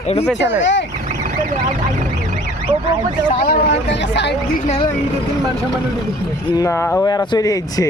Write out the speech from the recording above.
একটু পেছনে। না, ও এরা চলে যাচ্ছে।